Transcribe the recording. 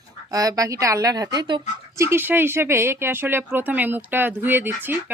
বাকিটা আল্লাহর হাতে। তো চিকিৎসা হিসেবে একে আসলে প্রথমে মুখটা ধুয়ে দিচ্ছি।